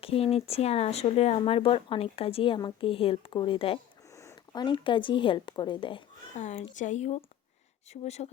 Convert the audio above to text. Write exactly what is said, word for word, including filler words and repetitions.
খেয়ে নিচ্ছি। আর আসলে আমার বর অনেক কাজেই আমাকে হেল্প করে দেয়, অনেক কাজই হেল্প করে দেয়। আর যাই হোক, শুভ সকাল।